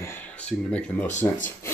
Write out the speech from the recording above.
Seemed to make the most sense.